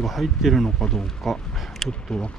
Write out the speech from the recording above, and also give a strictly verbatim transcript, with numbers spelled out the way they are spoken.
が入ってるのかどうかちょっとわか